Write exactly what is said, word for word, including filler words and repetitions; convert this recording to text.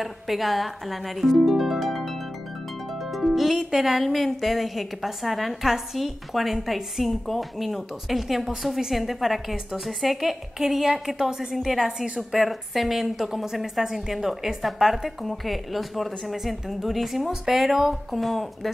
Pegada a la nariz. Literalmente dejé que pasaran casi cuarenta y cinco minutos, el tiempo suficiente para que esto se seque. Quería que todo se sintiera así súper cemento, como se me está sintiendo esta parte, como que los bordes se me sienten durísimos, pero como